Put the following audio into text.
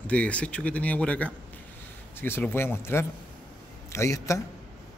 De desecho que tenía por acá. Así que se los voy a mostrar. Ahí está.